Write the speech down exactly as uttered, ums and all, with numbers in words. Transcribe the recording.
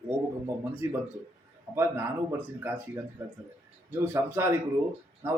ಹೋಗ್ಬೇಕೆಂಬ ಮನಸ್ಸಿಗೆ ಬಂತು. ಅಪ್ಪ, ನಾನೂ ಬರ್ತೀನಿ ಕಾಶಿಗೆ ಅಂತ ಕೇಳ್ತಾರೆ. ನೀವು ಸಂಸಾರಿಕರು, ನಾವು.